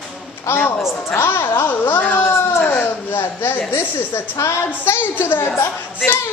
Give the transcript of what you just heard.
Now is the time. Right, I love that. Yes. This is the time. Say it to them. Yes. Say